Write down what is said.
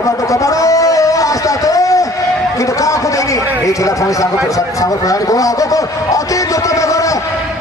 କବାଡ ଆସ୍ତେ ଆସ୍ତେ, କିନ୍ତୁ କାହାକୁ ଦେଇନି। ଏଇ ଥିଲା ପୁଣି ସାଙ୍ଗ ସାଙ୍ଗ ଖେଳାଳି ଆଗକୁ ଅତି ଦ୍ରୁତ ବେଗରେ।